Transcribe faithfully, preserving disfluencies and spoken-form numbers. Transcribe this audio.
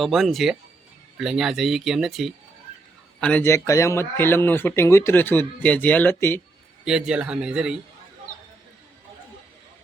બંધ છે, એટલે ત્યાં જઈએ કે એમ નથી. અને જે કયામત ફિલ્મનું શૂટિંગ ઉતર્યું હતું તે જેલ હતી, એ જેલ સામે જરી.